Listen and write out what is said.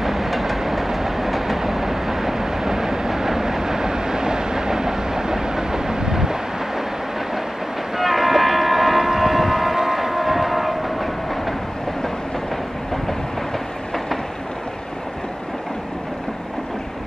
(no speech)